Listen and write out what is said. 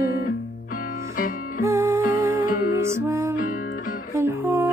Memories swim and hold.